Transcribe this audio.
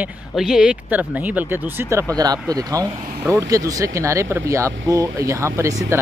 और ये एक तरफ नहीं बल्कि दूसरी तरफ अगर आपको दिखाऊं, रोड के दूसरे किनारे पर भी आपको यहाँ पर इसी तरह।